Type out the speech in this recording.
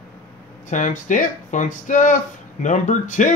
Timestamp, fun stuff, number 2.